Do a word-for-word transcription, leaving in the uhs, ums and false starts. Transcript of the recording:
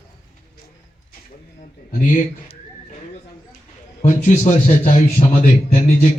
आणि एक पंचवीस वर्षाच्या आयुष्यामध्ये त्यांनी जे.